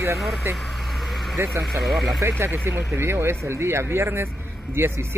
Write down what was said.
Norte de San Salvador. La fecha que hicimos este video es el día viernes 17.